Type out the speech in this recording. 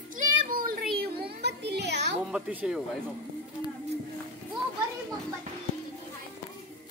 इसलिए बोल रही हूँ मोमबत्ती ले आओ। मोमबत्ती से ही होगा ये तो। वो बड़ी मोमबत्ती।